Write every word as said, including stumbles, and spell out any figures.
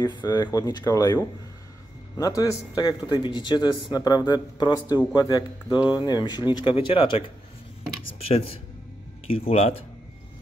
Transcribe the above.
W chłodniczkę oleju. No to jest, tak jak tutaj widzicie, to jest naprawdę prosty układ jak do, nie wiem, silniczka wycieraczek sprzed kilku lat.